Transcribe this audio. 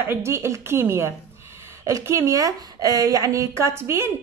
عندي الكيمياء. الكيمياء يعني كاتبين.